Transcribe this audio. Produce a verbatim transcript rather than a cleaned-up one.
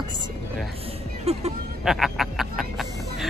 Yeah.